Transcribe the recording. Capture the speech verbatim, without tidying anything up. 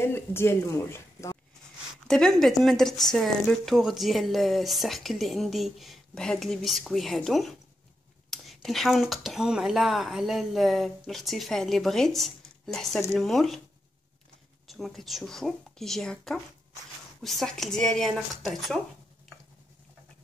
ديال ال moule. دابا من بعد ما درت le tour ديال ال cercle اللي عندي بهاد les biscuits هادو، كنحاول نقطعهم على على الارتفاع اللي بغيت على حساب ال moule. نتوما كتشوفوا كيجي هكا، وال cercle ديالي أنا قطعته.